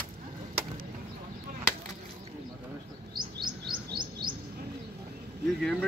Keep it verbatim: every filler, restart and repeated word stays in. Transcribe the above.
నీకేం?